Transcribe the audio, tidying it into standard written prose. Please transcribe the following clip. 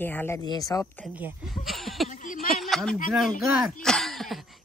ये हालत, ये सब थक गया। हम ड्रंकर।